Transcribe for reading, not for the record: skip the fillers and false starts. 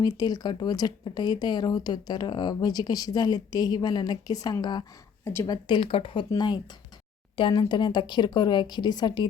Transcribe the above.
तेलकट व झटपटही तयार होतो. तर भजी कशी झाली तेही मला नक्की सांगा. अजिबात तेलकट होत नाहीत. त्यानंतर आता खीर करूया. खिरीसाठी.